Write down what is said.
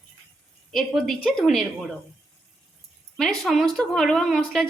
এরপর দিচ্ছি ধনের গুঁড়ো। মানে সমস্ত ঘরোয়া মশলা।